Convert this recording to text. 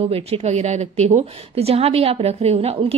Bedsheet वगैरह रखते हो, तो जहां भी आप रख रहे हो ना उनके।